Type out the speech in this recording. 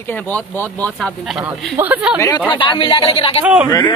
के हैं, बहुत बहुत बहुत साफ दिल। बहुत साफ। मेरे में थोड़ा दाग मिल जाएगा लेकिन राकेश।